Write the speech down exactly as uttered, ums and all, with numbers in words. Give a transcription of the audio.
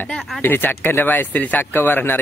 പിന്നെ ചക്കന്റെ വയസ്സിൽ ചക്ക പറഞ്ഞ.